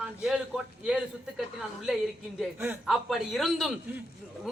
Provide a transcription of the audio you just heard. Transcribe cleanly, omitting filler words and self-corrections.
நான் 7 சுத்து கட்டி நான் உள்ளே இருக்கின்றேன். அப்படி இருந்தும்.